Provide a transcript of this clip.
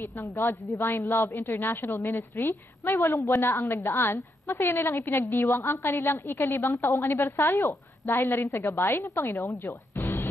Ng God's Divine Love International Ministry, may 8 buwan na ang nagdaan, masaya nilang ipinagdiwang ang kanilang ika-5 taong anibersaryo dahil na rin sa gabay ng Panginoong Diyos.